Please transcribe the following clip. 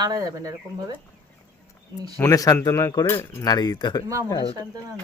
নাড়া যাবে না এরকম ভাবে মনে সান্ত্বনা করে নাড়িয়ে দিতে হবে। মা মনে সান্ত্বনা।